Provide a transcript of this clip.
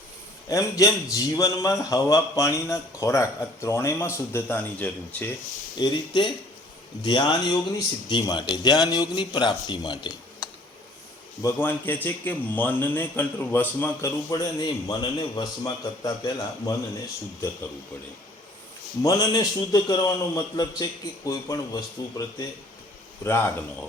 એમ જેમ જીવનમાં હવા, પાણીના ખોરાક, આ ત્રણેયમાં શુદ્ધતાની જરૂર છે, એ રીતે ધ્યાન યોગની સિદ્ધિ માટે, ધ્યાન યોગની પ્રાપ્તિ માટે ભગવાન કહે છે કે મનને કંટ્રોલ, વશમાં કરવું પડે અને એ મનને વશમાં કરતાં પહેલાં મનને શુદ્ધ કરવું પડે. મનને શુદ્ધ કરવાનો મતલબ છે કે કોઈ પણ વસ્તુ પ્રત્યે રાગ ન હોય.